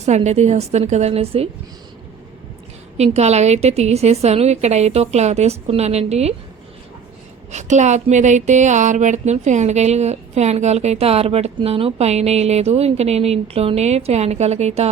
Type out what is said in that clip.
Sunday తీసేస్తాను కదా అనేసి ఇంకా అలాగైతే తీసేసాను. ఇక్కడైతే ఒక క్లాత్ వేసుకున్నానండి. క్లాత్ మీద అయితే ఆరబెడుతున్నాను. ఫ్యాన్ గాలికి అయితే ఆరబెడుతున్నాను, పైన వేయలేదు. ఇంకా నేను ఇంట్లోనే ఫ్యాన్ గాలికి అయితే.